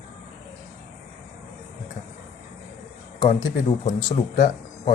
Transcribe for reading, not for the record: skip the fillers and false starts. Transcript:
นะครับ ก่อนที่ไปดูผลสรุปและ